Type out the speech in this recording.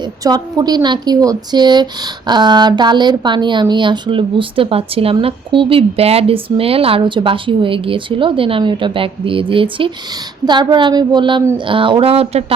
চটপটি নাকি হচ্ছে ডালের পানি আমি আসলে বুঝতে পারছিলাম না, খুবই ব্যাড স্মেল আর হচ্ছে বাসি হয়ে গিয়েছিল। দেন আমি ওটা ব্যাক দিয়ে দিয়েছি। তারপর আমি বললাম ওরা ওটা।